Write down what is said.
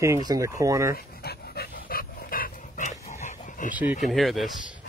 King's in the corner. I'm sure you can hear this.